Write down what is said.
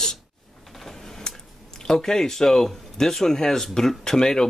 Okay, so this one has tomato